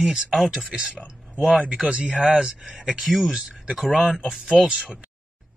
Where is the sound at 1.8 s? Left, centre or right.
Right.